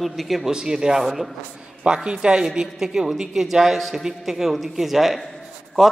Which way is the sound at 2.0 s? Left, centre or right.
Right.